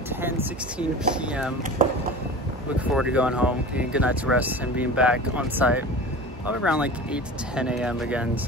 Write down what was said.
10:16 p.m. Look forward to going home, getting a good night's rest, and being back on site probably around like 8 to 10 a.m. again.